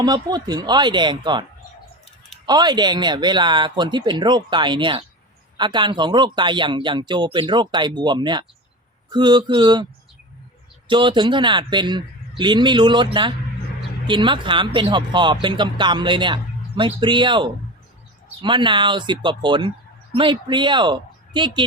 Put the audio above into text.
มาพูดถึงอ้อยแดงก่อน อ้อยแดงเนี่ย เวลาคนที่เป็นโรคไตเนี่ย อาการของโรคไตอย่างโจเป็นโรคไตบวมเนี่ย คือ โจถึงขนาดเป็นลิ้นไม่รู้รสนะ กินมะขามเป็นหอบๆเป็นกำๆเลยเนี่ย ไม่เปรี้ยว มะนาว10 กว่าผล ไม่เปรี้ยวที่กิน